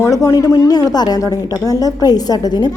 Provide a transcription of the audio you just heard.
മോള് പോണീട്ട് മുന്നേ ഞങ്ങൾ പറയാൻ തുടങ്ങിട്ടോ. അപ്പോൾ നല്ല പ്രൈസ് ആട്ടോ ഇതിന്.